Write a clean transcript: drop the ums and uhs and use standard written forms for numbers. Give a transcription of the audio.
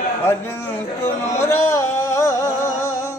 ఫలించునురా.